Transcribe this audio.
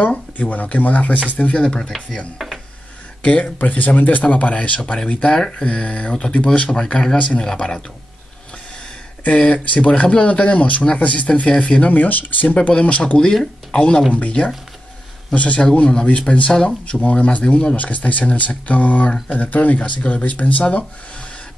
Y bueno, quemo la resistencia de protección, que precisamente estaba para eso, para evitar otro tipo de sobrecargas en el aparato. Si por ejemplo no tenemos una resistencia de 100 ohmios, siempre podemos acudir a una bombilla. No sé si alguno lo habéis pensado, supongo que más de uno, los que estáis en el sector electrónica sí que lo habéis pensado.